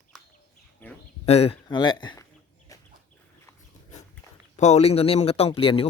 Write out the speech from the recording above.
เออเอาแหละ เพราะโอลิงตัวนี้มันก็ต้องเปลี่ยนอยู่